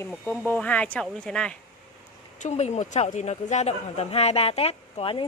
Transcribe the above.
Một combo hai chậu như thế này. Trung bình một chậu thì nó cứ dao động khoảng tầm 2-3 tép. Có những